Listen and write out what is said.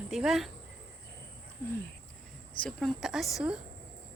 Di ba? Sobrang taas, oh.